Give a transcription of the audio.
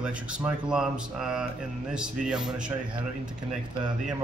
Electric smoke alarms. In this video I'm going to show you how to interconnect the